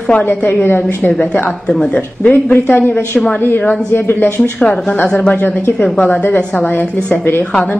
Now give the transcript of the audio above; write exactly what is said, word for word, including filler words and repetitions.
Fəaliyyətə yönəlmiş növbəti addımıdır. Böyük Britaniya və Şimali İrlandiya Birləşmiş Krallığın Azərbaycandakı fövqəladə və səlahiyyətli səfiri xanım.